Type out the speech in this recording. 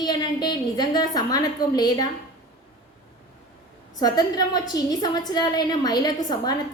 అని అంటే నిజంగా సమానత్వం లేదా? స్వతంత్రం వచ్చి ఇన్ని సంవత్సరాలైన మహిళకు సమానత్వం.